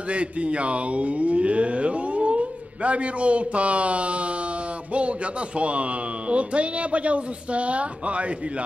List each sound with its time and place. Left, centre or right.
0.1 s speech: right
5.6 s speech: right